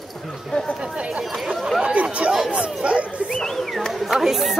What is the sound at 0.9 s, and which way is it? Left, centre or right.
Speech, right.